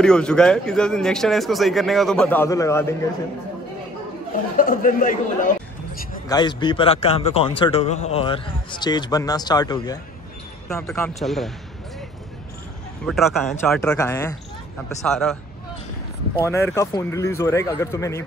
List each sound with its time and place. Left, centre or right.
0.0 s speech: centre
4.6 s speech: left
6.2 s a man's voice: centre
13.0 s a man's voice: centre
16.4 s a man's voice: centre